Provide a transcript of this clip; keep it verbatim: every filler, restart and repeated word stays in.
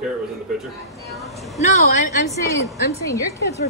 Carrot was in the picture. No, I'm, I'm saying I'm saying your kids were.